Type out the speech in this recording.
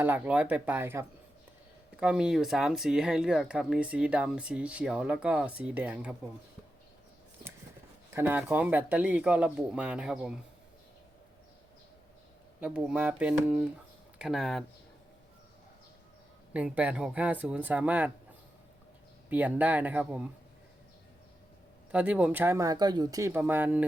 หลักร้อยไปลายๆครับ ก็มีอยู่ 3 สีให้เลือกครับ มีสีดำสีเขียวแล้วก็สีแดงครับผม ขนาดของแบตเตอรี่ก็ระบุมานะครับผม ระบุมาเป็นขนาด 18650 สามารถเปลี่ยนได้นะครับผม เท่าที่ผมใช้มาก็อยู่ที่ประมาณ